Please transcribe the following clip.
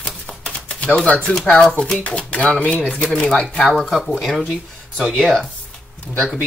Those are two powerful people. You know what I mean? It's giving me like power couple energy. So yeah, there could be.